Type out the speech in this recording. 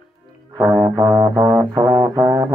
(no speech)